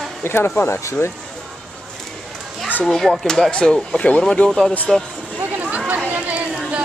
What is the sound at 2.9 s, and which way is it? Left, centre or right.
Speech, centre.